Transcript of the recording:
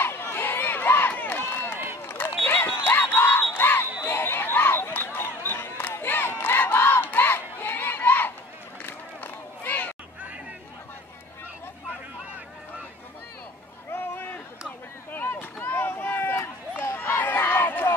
Get it back! Get that ball back! Get it back! Get that ball back! Get it back!